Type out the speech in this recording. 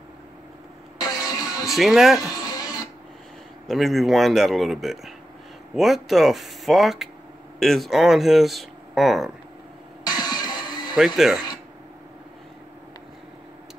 You seen that? Let me rewind that a little bit. What the fuck is on his arm? Right there.